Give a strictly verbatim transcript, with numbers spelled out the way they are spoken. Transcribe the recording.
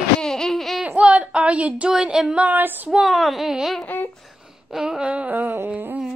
What are you doing in my swamp?